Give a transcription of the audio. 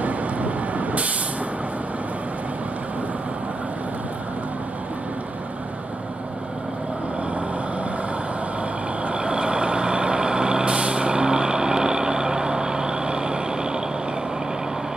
(no speech)